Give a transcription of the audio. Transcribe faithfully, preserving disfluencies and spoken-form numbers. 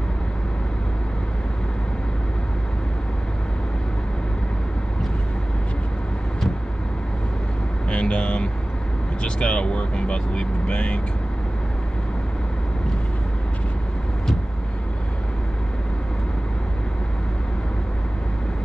And um, I just got out of work. I'm about to leave the bank.